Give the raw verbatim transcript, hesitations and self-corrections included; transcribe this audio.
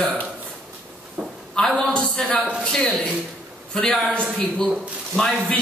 I want to set out clearly for the Irish people my vision.